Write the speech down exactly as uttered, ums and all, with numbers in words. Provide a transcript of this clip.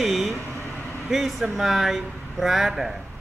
He's my brother.